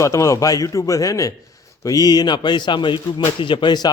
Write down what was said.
તમારો ભાઈ યુટ્યુબર છે ને, તો એ એના પૈસામાં યુટ્યુબમાંથી જે પૈસા.